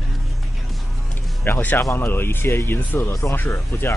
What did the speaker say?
然后下方呢有一些银色的装饰附件。